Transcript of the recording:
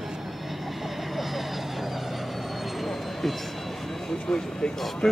It's Which way is the takeoff?